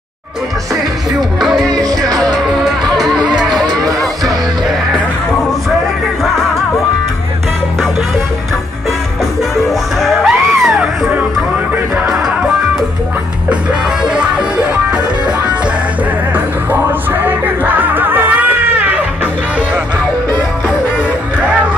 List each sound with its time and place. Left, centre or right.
1.4 s music: centre
1.8 s music: right
2.6 s music: centre
9.7 s music: centre
14.0 s music: centre
17.2 s music: right